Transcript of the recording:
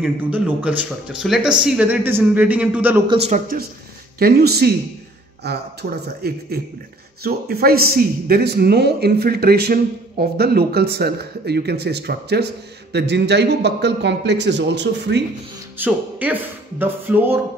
Into the local structure. So let us see whether it is invading into the local structures. Can you see? Thoda sa, ek minute. So if I see, there is no infiltration of the local cell, you can say structures. The gingivobuccal complex is also free. So if the floor